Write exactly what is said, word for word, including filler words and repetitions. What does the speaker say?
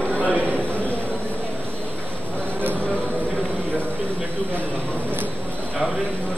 Average.